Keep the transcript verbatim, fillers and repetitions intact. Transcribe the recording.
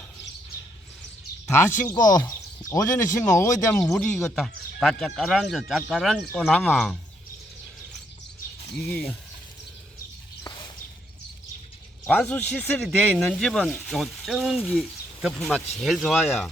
다 심고 오전에 심으면 오후에 되면 물이 익었다. 다 쫙 깔아앉아, 쫙 깔아앉고 나면 이게 관수 시설이 되어 있는 집은 요 적은 기 덮으면 제일 좋아요.